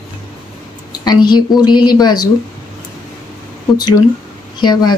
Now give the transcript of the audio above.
आणि ही उरलेली बाजू उचलून ह्या भागात.